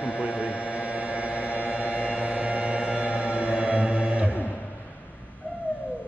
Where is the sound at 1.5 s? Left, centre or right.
Right.